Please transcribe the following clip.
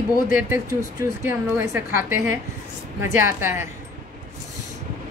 बहुत देर तक चूस चूस के हम लोग ऐसा खाते हैं, मज़ा आता है।